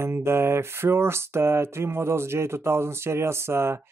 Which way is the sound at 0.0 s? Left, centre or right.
Right.